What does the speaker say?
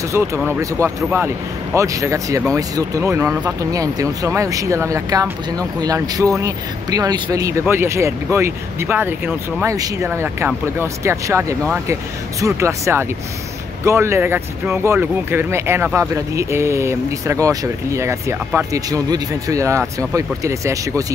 Sotto, avevano preso 4 pali. Oggi ragazzi li abbiamo messi sotto noi, non hanno fatto niente, non sono mai usciti dalla metà campo se non con i lancioni, prima Luis Felipe, poi di Acerbi, poi di Padre, che non sono mai usciti dalla metà campo, li abbiamo schiacciati, li abbiamo anche surclassati. Gol ragazzi, il primo gol comunque per me è una papera di Strakosha, perché lì ragazzi, a parte che ci sono due difensori della Lazio, ma poi il portiere se esce così.